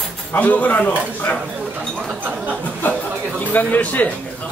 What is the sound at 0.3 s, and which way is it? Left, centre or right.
Speech, left.